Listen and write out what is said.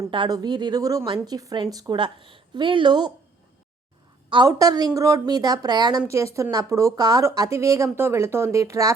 ఉంటాడు. వీరిరువురు మంచి ఫ్రెండ్స్ కూడా. వీళ్ళు outer ring road మీద ప్రయాణం చేస్తున్నప్పుడు కారు అతివేగంతో వెళుతోంది.